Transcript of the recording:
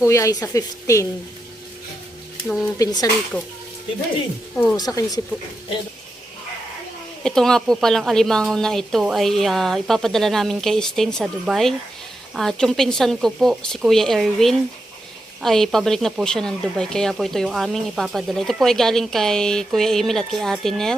Kuya ay sa 15 nung pinsan ko. 15. Oo, sa 15 po. Ito nga po palang alimango na ito ay ipapadala namin kay Stain sa Dubai. At yung pinsan ko po, si Kuya Erwin, ay pabalik na po siya ng Dubai. Kaya po ito yung aming ipapadala. Ito po ay galing kay Kuya Emil at kay Ate Nel.